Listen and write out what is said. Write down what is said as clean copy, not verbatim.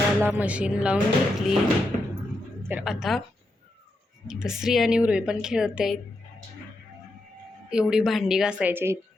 Machine लावून घेतली. तर आता इथं श्री आणि उर्वी पण खेळत आहेत. एवढी भांडी घासायची आहेत.